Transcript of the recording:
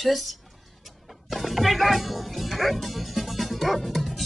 Tschüss.